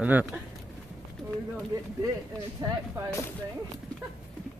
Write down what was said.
I know. We're gonna get bit and attacked by this thing.